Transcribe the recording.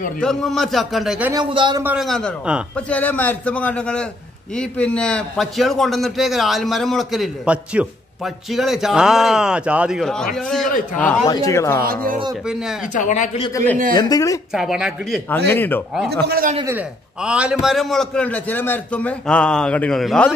തെങ്ങുമ്മ ചക്ക ഉണ്ടായി. ഞാൻ ഉദാഹരണം പറയാൻ തരോ? ഇപ്പൊ ചില മരത്തുമ്മ കണ്ടങ്ങള് ഈ പിന്നെ പക്ഷികൾ കൊണ്ടുവന്നിട്ടേ ആൽമരം മുളക്കലില്ലേ? പക്ഷിയോ? പക്ഷികളെ, ചാതികള്, പിന്നെ ചവണാക്കിളിയൊക്കെ. എന്തെങ്കിലും ചവണാക്കിളിയെ അങ്ങനെയുണ്ടോ? ഇതിപ്പോ നിങ്ങൾ കണ്ടിട്ടില്ലേ ആലുമരം മുളക്കലുണ്ടല്ലോ ചില മരത്തുമ്മ? കണ്ടിട്ടുണ്ട്. അത്.